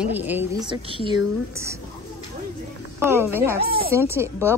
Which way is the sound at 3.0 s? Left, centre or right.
Centre.